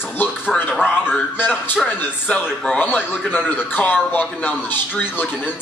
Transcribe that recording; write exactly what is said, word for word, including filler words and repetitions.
Look for the robber. Man, I'm trying to sell it, bro. I'm like looking under the car, walking down the street, looking in.